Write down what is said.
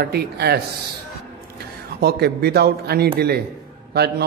30S. Okay, without any delay, right now.